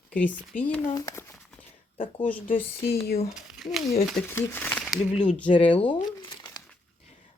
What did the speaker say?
Кріспіна також досію. Ну і ось такі люблю джерело.